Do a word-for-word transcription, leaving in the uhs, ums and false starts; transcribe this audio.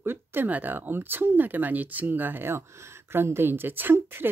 올 때마다 엄청나게 많이 증가해요. 그런데 이제 창틀에